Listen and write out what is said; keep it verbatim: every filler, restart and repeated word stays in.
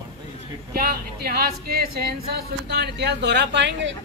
क्या इतिहास के शहंशाह सुल्तान इतिहास दोहरा पाएंगे?